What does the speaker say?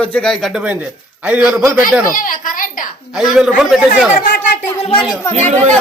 వచ్చి గడ్డపోయింది. 5,000 రూపాయలు పెట్టాను. 5,000 రూపాయలు పెట్టేశాను.